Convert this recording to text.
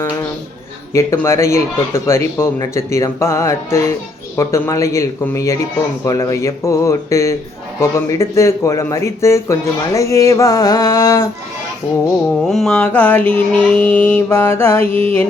எட்டு மறையில் தொட்டு பறிப்போம் நட்சத்திரம் பார்த்து, பொட்டு மலையில் கும்மியடிப்போம் கொலவைய போட்டு, கோபம் எடுத்து கோலம் அரித்து கொஞ்சம் அழகே வா. ஓம் மாகாளினி வாதாயி.